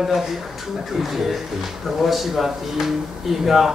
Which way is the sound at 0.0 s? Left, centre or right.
Centre.